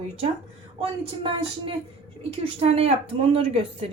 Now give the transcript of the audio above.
Koyacağım. Onun için ben şimdi 2-3 tane yaptım. Onları göstereyim.